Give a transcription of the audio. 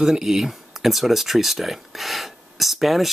With an E, and so does triste. Spanish